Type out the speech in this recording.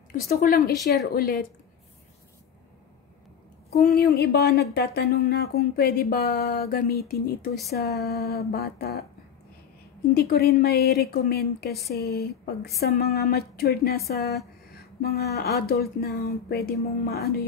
Gusto ko lang i-share ulit. Kung yung iba nagtatanong na kung pwede ba gamitin ito sa bata, hindi ko rin mai-recommend kasi pag sa mga matured na, sa mga adult na, pwede mong maano.